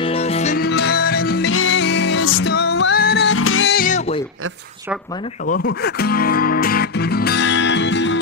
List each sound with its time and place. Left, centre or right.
0.0 s music: left
0.7 s music: left
1.5 s music: left
3.7 s music: left
5.5 s speech: left